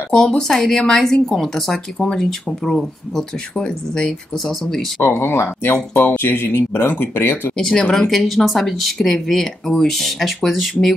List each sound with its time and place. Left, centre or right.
0.1 s a woman's voice: centre
5.1 s speech: left
7.5 s a woman's voice: centre
8.1 s speech: centre